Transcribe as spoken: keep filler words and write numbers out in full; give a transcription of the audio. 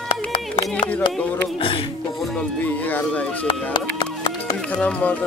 Kennedy र गौरव गिरी कोपन्दल दुई एघार हजार एक सय एघार, तीर्थराम महर्जन।